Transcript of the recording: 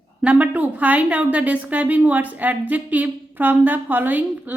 Number 2, find out the describing words adjective from the following.